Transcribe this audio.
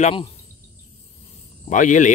Lắm. Bởi vì.